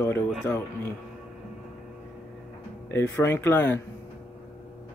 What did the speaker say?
Started without me. Hey, Franklin.